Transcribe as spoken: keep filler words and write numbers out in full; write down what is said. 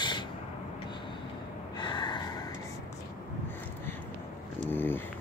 Mm.